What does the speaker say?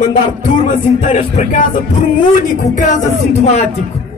Mandar turmas inteiras para casa por um único caso assintomático.